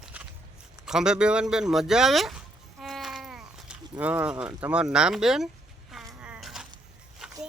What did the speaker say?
ખંભે બેવાની બેન મજા આવે? હા, તમારું નામ બેન?